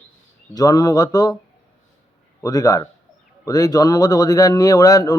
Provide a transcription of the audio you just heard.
জন্মগত অধিকার। ওদের এই জন্মগত অধিকার নিয়ে ওরা।